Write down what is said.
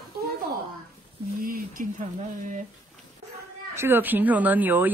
多少啊？你经常的。这个品种的牛。